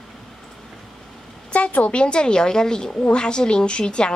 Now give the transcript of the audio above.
在左边这里有一个礼物，它是领取奖。